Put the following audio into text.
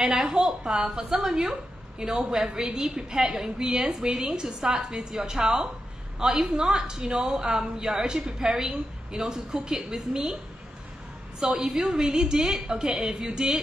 And I hope for some of you, you know, who have already prepared your ingredients, waiting to start with your chow, or if not, you know, you're actually preparing, you know, to cook it with me. So if you really did, okay, if you did,